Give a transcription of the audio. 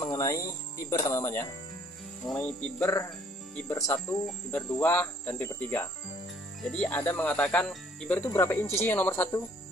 Mengenai fiber teman-teman ya. Mengenai fiber, fiber 1, fiber 2, dan fiber 3. Jadi ada mengatakan fiber itu berapa inci sih yang nomor 1?